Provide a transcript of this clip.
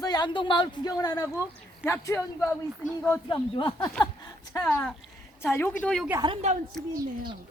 양동마을 구경을 안 하고 약초 연구하고 있으니 이거 어떻게 하면 좋아? 자, 여기도 여기 아름다운 집이 있네요.